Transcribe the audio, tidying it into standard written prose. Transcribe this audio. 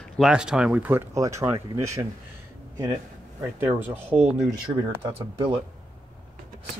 Last time we put electronic ignition in it, right there was a whole new distributor. That's a billet.